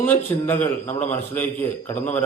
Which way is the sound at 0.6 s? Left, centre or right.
Left.